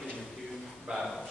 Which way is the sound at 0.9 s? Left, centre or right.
Centre.